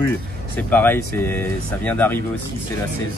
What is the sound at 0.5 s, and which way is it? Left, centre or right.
Speech, centre.